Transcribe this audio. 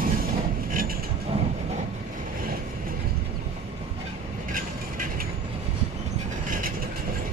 (no speech)